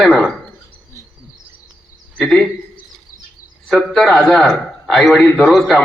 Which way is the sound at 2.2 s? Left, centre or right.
Centre.